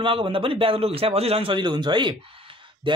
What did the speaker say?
भन्दा पनि ब्याचलरको हिसाब अझै झन् सजिलो हुन्छ है।